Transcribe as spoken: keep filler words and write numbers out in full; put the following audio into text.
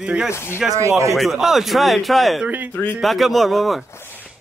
You guys, you guys can walk into it. Oh, try it, try it. Three, three. Back up more, more, more.